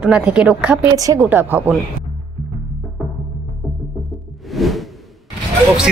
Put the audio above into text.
ঘটনা থেকে রক্ষা পেয়েছে গোটা ভবন।